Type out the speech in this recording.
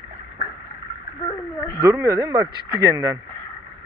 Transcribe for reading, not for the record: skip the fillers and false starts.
Durmuyor. Durmuyor değil mi? Bak çıktı yeniden.